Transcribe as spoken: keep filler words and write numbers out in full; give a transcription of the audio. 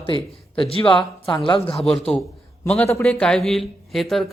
तर जीवा चांगलाच घाबरतो. मग आता पुढे काय होईल हे तर.